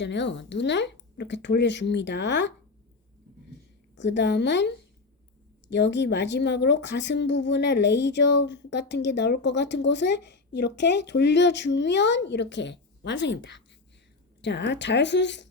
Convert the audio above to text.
있잖아요. 눈을 이렇게 돌려줍니다. 그 다음은 여기 마지막으로 가슴 부분에 레이저 같은 게 나올 것 같은 곳을 이렇게 돌려주면 이렇게 완성입니다. 자, 잘